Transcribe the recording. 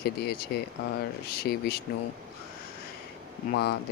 দিয়েছে। আর শ্রী বিষ্ণু মা।